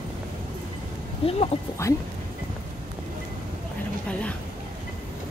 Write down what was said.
Wala maupuan? Meron pala.